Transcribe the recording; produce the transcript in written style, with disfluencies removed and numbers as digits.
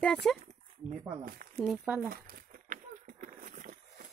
আছে? নেপালা। নেপালা।